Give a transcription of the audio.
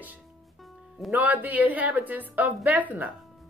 Nor the inhabitants of Bethna.